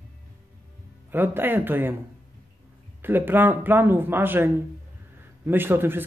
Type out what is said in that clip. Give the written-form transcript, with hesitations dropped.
Ale oddaję to Jemu. Tyle planów, marzeń, myślę o tym wszystkim.